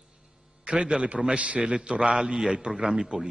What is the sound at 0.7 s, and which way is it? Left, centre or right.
A man's voice, right.